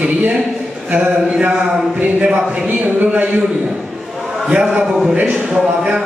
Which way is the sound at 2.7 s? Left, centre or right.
Right.